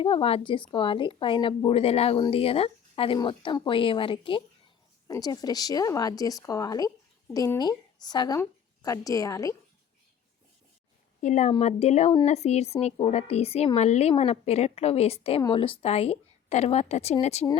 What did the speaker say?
Wash చేసుకోవాలి. పైన బుడిదలాగా ఉంది కదా, అది మొత్తం పోయే వరకు మంచిగా ఫ్రెష్గా వాష్ చేసుకోవాలి. దీన్ని సగం కట్ చేయాలి. ఇలా మధ్యలో ఉన్న సీడ్స్ని కూడా తీసి మళ్ళీ మన పెరట్లో వేస్తే మొలుస్తాయి. తర్వాత చిన్న చిన్న.